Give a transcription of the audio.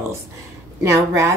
Now,